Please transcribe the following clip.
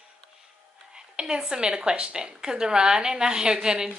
And then submit a question, because Deron and I are going to